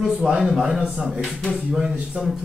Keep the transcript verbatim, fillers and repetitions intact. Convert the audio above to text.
플러스 y는 마이너스 삼, x 플러스 이와이는 십삼을.